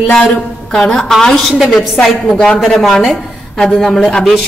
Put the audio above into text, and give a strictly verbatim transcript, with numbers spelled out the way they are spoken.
എല്ലാവരും കാണുക. ആയുഷിന്റെ വെബ്സൈറ്റ് മുഖാന്തരമാണ് അത് നമ്മൾ അപേക്ഷ.